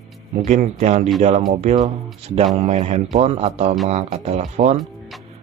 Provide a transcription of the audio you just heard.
Mungkin yang di dalam mobil sedang main handphone atau mengangkat telepon.